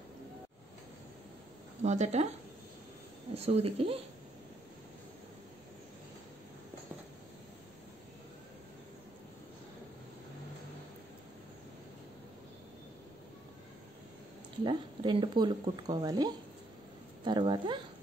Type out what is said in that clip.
మొదట సూదికి ఇలా రెండు పూలు కుట్టుకోవాలి. తర్వాత.